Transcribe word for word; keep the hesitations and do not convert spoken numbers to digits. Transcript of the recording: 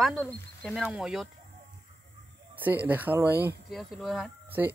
Se mira un hoyote. Sí, déjalo ahí. Sí, así lo voy a dejar. Sí.